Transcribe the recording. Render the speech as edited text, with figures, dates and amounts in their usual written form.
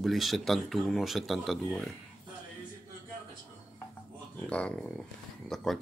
71, 72 da qualche.